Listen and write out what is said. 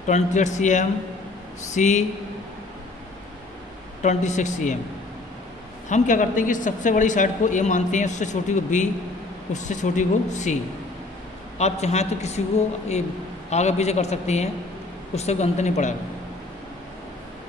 28 cm, C 26 cm। हम क्या करते हैं कि सबसे बड़ी साइड को ए मानते हैं, उससे छोटी को बी, उससे छोटी को सी। आप चाहें तो किसी को आगे पीछे कर सकते हैं, उससे कोई अंतर नहीं पड़ेगा।